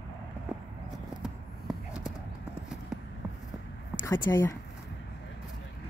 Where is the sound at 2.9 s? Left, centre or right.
Centre.